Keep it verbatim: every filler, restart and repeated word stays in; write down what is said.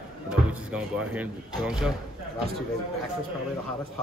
You know, we're just gonna go out here and put on the show. Last two days of practice, probably the hottest.